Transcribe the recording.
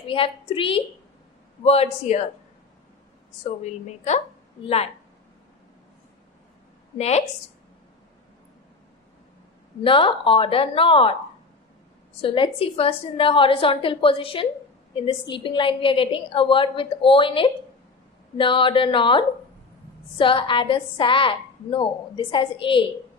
We have three words here. So we'll make a line. Next, N order nod. So let's see first in the horizontal position. In the sleeping line we are getting a word with O in it. N order nod. Sir add a sad. No, this has A.